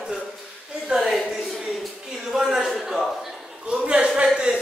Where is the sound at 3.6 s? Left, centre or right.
Right.